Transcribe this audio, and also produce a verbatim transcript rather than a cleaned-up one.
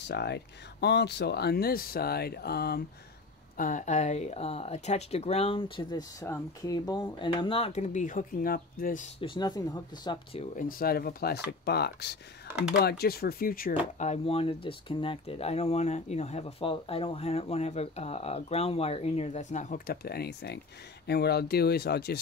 Side. Also on this side, um, uh, I uh, attached the ground to this um, cable, and I'm not gonna be hooking up this. There's nothing to hook this up to inside of a plastic box. But just for future, I wanted this connected. I don't wanna, you know, have a fault. I don't wanna have a, a ground wire in here that's not hooked up to anything. And what I'll do is I'll just